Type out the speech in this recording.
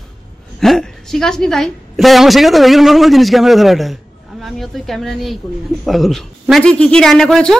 হ্যাঁ শিখাসনি তাই? তাই আমার শেখাতে হবে, এগুলো নর্মাল জিনিস ক্যামেরা ধরাটা। আমি অত ক্যামেরা নিয়েই করি না। পাগল। মাটি কি কি রান্না করেছো?